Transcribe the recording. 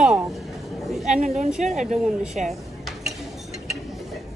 No. Anna don't share, I don't want to share.